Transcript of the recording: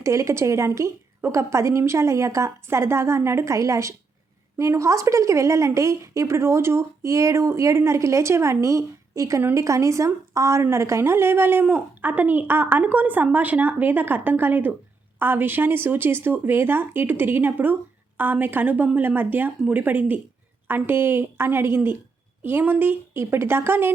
తేలిక చేయడానికి ఒక 10 నిమిషాలయ్యాక సరదాగా అన్నాడు కైలాష్. నేను హాస్పిటల్కి వెళ్ళాలంటే ఇప్పుడు రోజు 7, 7:30కి లేచేవాడిని. ఇక నుండి కనీసం 6:30కైనా లేవాలేమో. అతని ఆ అనుకోని సంభాషణ వేదకు అర్థం కాలేదు. ఆ విషయాన్ని సూచిస్తూ వేద ఇటు తిరిగినప్పుడు ఆమె కనుబొమ్మల మధ్య ముడిపడింది. అంటే అని అడిగింది. ఏముంది, ఇప్పటిదాకా నేను.